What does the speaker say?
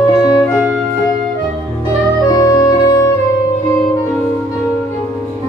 (no speech)